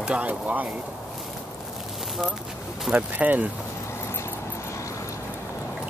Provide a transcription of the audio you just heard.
Guy White. Huh? My pen.